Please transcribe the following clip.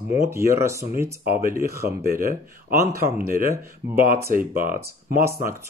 Մոտ 30-ից ավելի խմբերը, անդամները բացեիբաց մասնակցում։